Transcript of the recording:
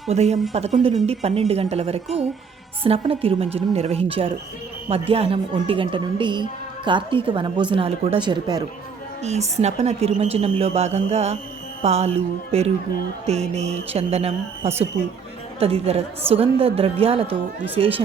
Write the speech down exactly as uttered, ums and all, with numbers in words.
ఉదయం పదకొండు నుండి పన్నెండు గంటల వరకు స్నపన తిరుమంజనం నిర్వహించారు. మధ్యాహ్నం ఒంటి గంట నుండి కార్తీక వనభోజనాలు కూడా జరిపారు. ఈ స్నపన తిరుమంజనంలో భాగంగా పాలు, పెరుగు, తేనె, చందనం, పసుపు తదితర సుగంధ ద్రవ్యాలతో విశేష.